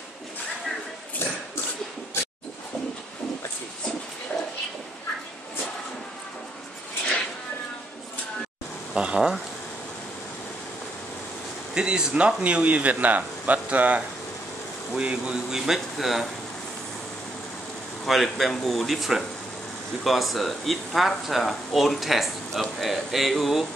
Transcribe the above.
This is not new in Vietnam, but we make coiled bamboo different because it part own test of EU.